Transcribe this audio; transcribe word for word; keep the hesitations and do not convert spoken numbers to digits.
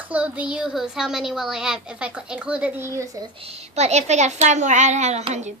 Include the Yoo-Hoos, how many will I have if I included the Yoo-Hoos? But if I got five more, I'd have a hundred.